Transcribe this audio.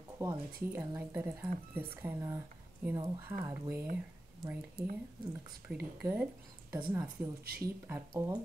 Quality. I like that it has this kind of, you know, hardware right here. It looks pretty good. Does not feel cheap at all.